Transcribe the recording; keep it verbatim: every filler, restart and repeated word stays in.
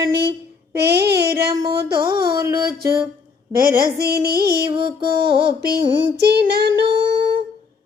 వేరము దోలుచు బెరసి నీవు కోపించినను.